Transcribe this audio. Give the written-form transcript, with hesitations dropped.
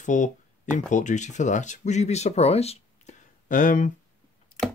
For import duty for that. Would you be surprised?